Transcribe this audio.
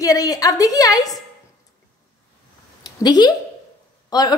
कह रही है। अब देखिए आइस देखिए, और।